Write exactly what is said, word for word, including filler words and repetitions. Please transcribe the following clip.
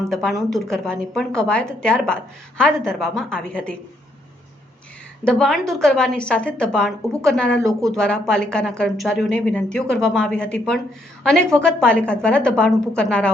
દબાણો દૂર કરવાની પણ કવાયત ત્યારબાદ હાથ ધરવામાં આવી હતી. દબાણ દૂર કરવાની સાથે દબાણ ઊભું કરનારા લોકો દ્વારા પાલિકાના કર્મચારીઓને વિનંતીઓ કરવામાં આવી હતી, પણ અનેક વખત પાલિકા દ્વારા દબાણ ઊભું કરનારા.